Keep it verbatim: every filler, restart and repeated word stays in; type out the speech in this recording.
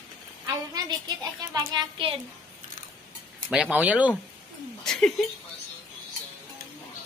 Airnya dikit, esnya banyakin. Banyak maunya lu.